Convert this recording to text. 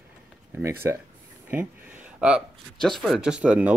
It makes that. Okay. Just a note.